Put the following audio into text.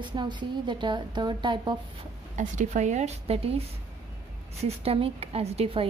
Let's now see the third type of acidifiers, that is systemic acidifiers.